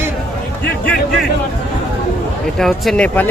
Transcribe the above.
এটা হচ্ছে নেপালি।